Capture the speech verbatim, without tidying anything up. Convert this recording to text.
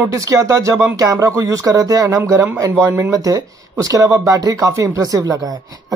Notice किया था जब हम कैमरा को यूज कर रहे थे एंड हम गर्म एनवायरनमेंट में थे। उसके अलावा बैटरी काफी इंप्रेसिव लगा है।